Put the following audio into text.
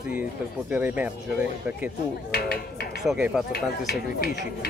Per poter emergere, perché tu so che hai fatto tanti sacrifici.